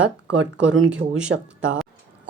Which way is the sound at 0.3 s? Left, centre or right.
Right.